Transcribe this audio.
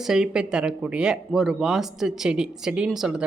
செழிப்பை தரக்கூடிய ஒரு வாஸ்து செடின்னு சொல்கிறத.